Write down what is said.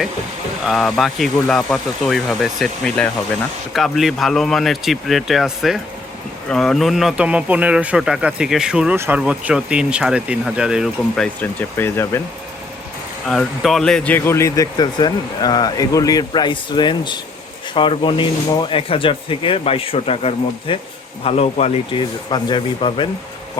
বাকিগুলো আপাতত ওইভাবে সেট মিলায় হবে না। কাবলি ভালো মানের চিপ রেটে আছে, ন্যূনতম 1500 টাকা থেকে শুরু, সর্বোচ্চ 3-3.5 হাজার এরকম প্রাইস রেঞ্জে পেয়ে যাবেন। আর ডলে যেগুলি দেখতেছেন এগুলির প্রাইস রেঞ্জ সর্বনিম্ন 1000 থেকে 2200 টাকার মধ্যে ভালো কোয়ালিটির পাঞ্জাবি পাবেন।